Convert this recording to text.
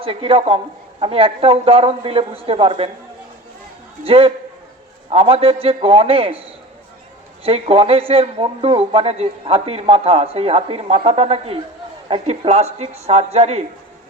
কিরকম, আমি একটা উদাহরণ দিলে বুঝতে পারবেন। যে আমাদের যে গণেশ, সেই গণেশের মুন্ডু মানে যে হাতির মাথা, সেই হাতির মাথাটা নাকি একটি প্লাস্টিক সার্জারির।